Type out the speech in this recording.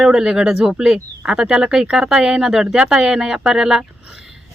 एवढले गड झोपले, आता त्याला काही करता येईना, धड देता येईना व्यापाऱ्याला.